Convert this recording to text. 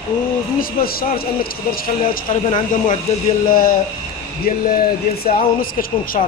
وبالنسبة لل charge انك تقدر تخليها تقريبا عندها معدل ديال ساعة ونص كتكون تشارج.